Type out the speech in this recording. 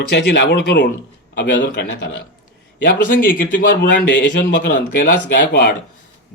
वृक्षाची लागवड करून अभिवादन करण्यात आलं. याप्रसंगी कीर्तिकुमार बुरांडे, यशवंत मकरंद, कैलास गायकवाड.